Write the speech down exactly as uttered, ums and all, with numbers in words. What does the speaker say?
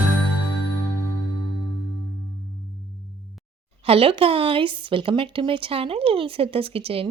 Hello guys, welcome back to my channel Saritha's Kitchen.